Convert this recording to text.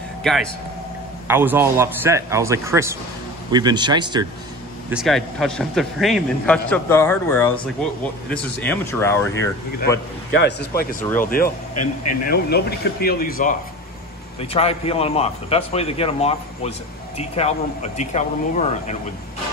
Guys, I was all upset. I was like, Chris, we've been shystered. This guy touched up the frame and touched up the hardware. I was like, what? This is amateur hour here. But guys, this bike is the real deal. And nobody could peel these off. They tried peeling them off. The best way to get them off was a decal remover, and it would.